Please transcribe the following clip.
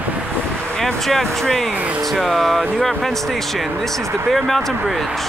Amtrak train to New York Penn Station. This is the Bear Mountain Bridge.